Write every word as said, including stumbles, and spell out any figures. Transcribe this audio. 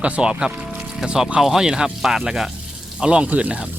กระสอบครับ กระสอบเขาเขานี่แหละครับ ปาดแล้วก็เอาร่องพื้นนะครับ